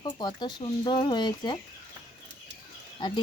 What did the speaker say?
কত সুন্দর হয়েছে। আর।